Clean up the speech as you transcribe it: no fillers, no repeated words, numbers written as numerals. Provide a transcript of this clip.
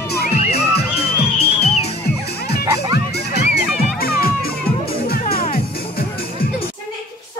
Şimdi iki kişi.